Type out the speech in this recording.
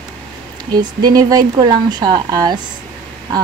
Is dinivide ko lang siya as